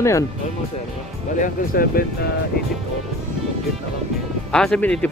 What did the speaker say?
Ano yan? Almost, sir. Bali hanggang 784, complete na kami. Ah, 784.